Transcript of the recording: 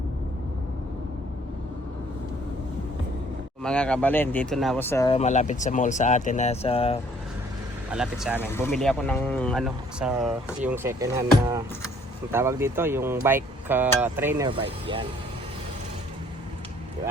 Mga kabalen, dito na ako sa malapit sa mall sa atin na sa malapit sa amin. Bumili ako ng ano sa yung second hand na ang tawag dito, yung bike, trainer bike. Yan. Diba?